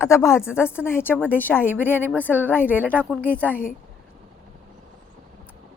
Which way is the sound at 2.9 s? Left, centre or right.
Centre.